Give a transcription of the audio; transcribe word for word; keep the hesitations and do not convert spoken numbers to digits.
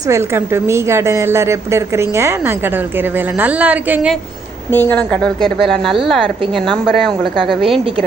Welcome to me garden. எல்லோரும் எப்படி இருக்கிறீங்க? நான் கடவுள் கிருபையில் நல்லா இருக்கேங்க. நீங்களும் கடவுள் கிருபையில் நல்லா இருப்பீங்க நம்புகிறேன். உங்களுக்காக வேண்டிக்கிறேன்.